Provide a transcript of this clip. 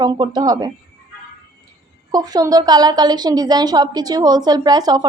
করতে হবে। খুব সুন্দর colour, collection, design সব কিছুই wholesale price offer.